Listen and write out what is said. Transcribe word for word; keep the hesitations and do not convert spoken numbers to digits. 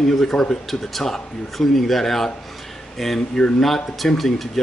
Of the carpet to the top. You're cleaning that out, and you're not attempting to get